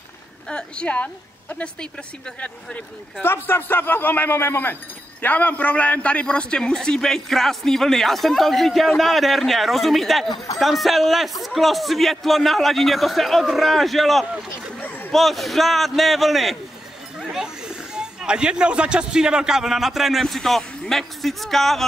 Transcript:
Jean, odneste ji prosím do hradního rybníka. Stop, stop, stop, moment, moment, moment. Já mám problém, tady prostě musí být krásný vlny. Já jsem to viděl nádherně, rozumíte? Tam se lesklo světlo na hladině, to se odráželo. Pořádné vlny. A jednou za čas přijde velká vlna, natrénujeme si to, mexická vlna.